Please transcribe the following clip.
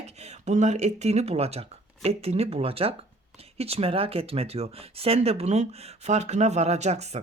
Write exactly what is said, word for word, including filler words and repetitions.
Bunlar ettiğini bulacak. Ettiğini bulacak. Hiç merak etme diyor. Sen de bunun farkına varacaksın.